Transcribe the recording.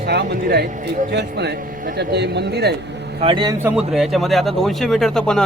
सहा मंदिर आहेत, एक चर्च पण आहे. त्याच्यात जे मंदिर आहे खाडी आणि समुद्र, याच्यामध्ये आता 200 मीटरचं पण.